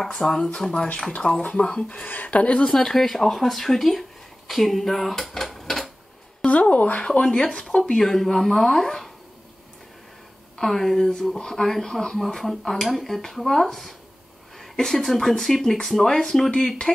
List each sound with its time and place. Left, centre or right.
0.0 s speech: centre
1.2 s speech: left
1.6 s speech: left
2.7 s speech: centre
6.5 s a sound: left
7.2 s speech: centre
7.8 s speech: centre
10.6 s speech: centre
14.8 s speech: centre